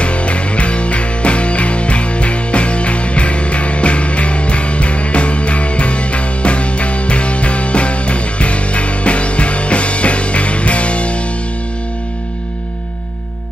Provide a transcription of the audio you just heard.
(no speech)